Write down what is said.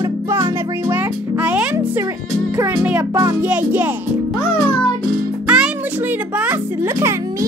A bomb everywhere. I am currently a bomb, yeah, yeah. I'm literally the boss. Look at me.